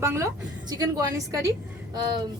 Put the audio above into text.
Bungalow, chicken Goanese curry.